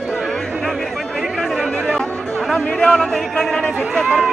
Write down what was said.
అన్న, మీడియా వాళ్ళంతా వెనక్కి రండి, నేను సెట్ చేస్తాను.